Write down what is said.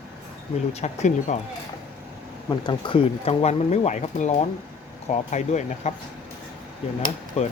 ไม่รู้ชัดขึ้นหรือเปล่า มันกลางคืนกลางวันมันไม่ไหวครับมันร้อนขออภัยด้วยนะครับ เดี๋ยวนะเปิด